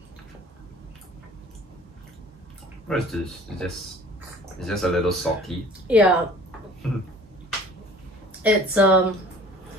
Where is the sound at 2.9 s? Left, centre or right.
Centre.